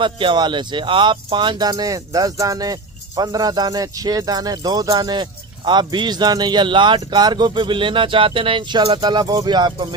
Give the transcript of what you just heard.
के हवाले से आप 5 दाने, 10 दाने, 15 दाने, 6 दाने, 2 दाने, आप 20 दाने या लाट कार्गो पे भी लेना चाहते हैं ना, इंशाअल्लाह ताला वो भी आपको।